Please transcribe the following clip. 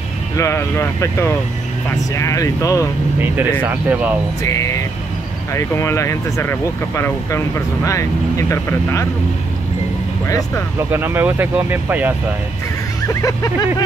Los aspectos faciales y todo. Es interesante, babo. Sí. Ahí como la gente se rebusca para buscar un personaje, interpretarlo. Cuesta. Lo que no me gusta es que son bien payasas.